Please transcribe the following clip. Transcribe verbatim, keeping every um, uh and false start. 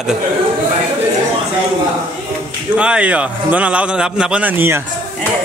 Aí, ó, Dona Laura na, na bananinha. É.